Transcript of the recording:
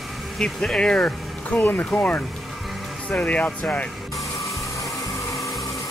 Keep the air cooling the corn instead of the outside.